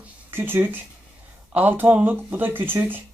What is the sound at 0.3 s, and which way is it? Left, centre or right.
Speech, right.